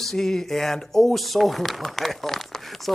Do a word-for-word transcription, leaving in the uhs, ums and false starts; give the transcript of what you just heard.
And oh so wild. So.